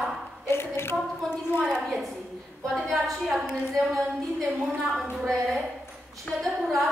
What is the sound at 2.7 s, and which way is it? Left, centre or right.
A woman's voice, centre.